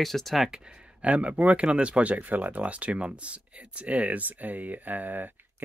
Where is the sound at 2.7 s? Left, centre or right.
Right.